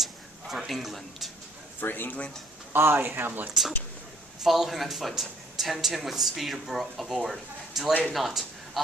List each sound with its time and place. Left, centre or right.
0.0 s a sound: centre
1.8 s speech: left
2.7 s speech: right
4.4 s speech: centre